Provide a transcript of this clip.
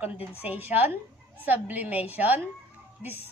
Condensation, sublimation,